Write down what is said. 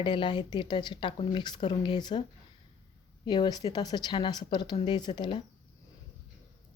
आहे ते त्याच्यात टाकून मिक्स करून घ्यायचं. व्यवस्थित असं छान असं परतून द्यायचं त्याला.